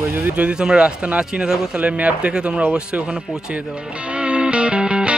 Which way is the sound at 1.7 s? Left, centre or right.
Right.